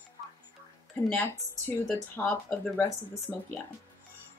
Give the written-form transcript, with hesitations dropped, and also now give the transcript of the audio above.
Connects to the top of the rest of the smoky eye.